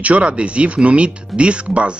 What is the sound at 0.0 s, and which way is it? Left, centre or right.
Speech, right.